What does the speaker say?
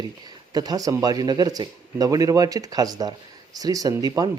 तथा संभाजीनगरचे नवनिर्वाचित खासदार श्री संदीपान.